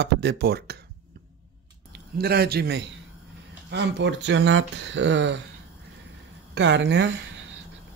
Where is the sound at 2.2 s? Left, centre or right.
Right.